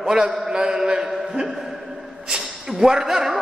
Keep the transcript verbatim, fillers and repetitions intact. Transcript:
O la, la, la, guardar.